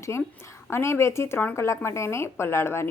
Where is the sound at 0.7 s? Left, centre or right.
Left.